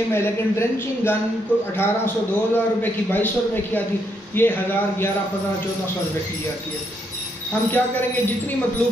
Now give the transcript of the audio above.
है, लेकिन drenching gun को 1800 2000 रुपये की, 2200 रुपये की आती, ये 1000, 11, 15, 1400 रुपये की आती है। हम क्या करेंगे, जितनी मतलूब।